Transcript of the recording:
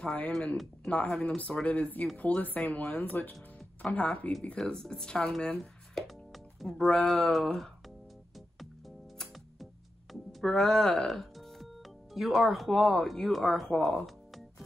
Time and not having them sorted is you pull the same ones, which I'm happy because it's Changmin. Bro. Bruh. You are Hua. You are Hua.